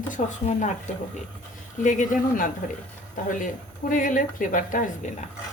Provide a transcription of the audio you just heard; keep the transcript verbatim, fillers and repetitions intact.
সবসময় নাড়তে হবে, লেগে যেন না ধরে, তাহলে পুড়ে গেলে ফ্লেভারটা আসবে না।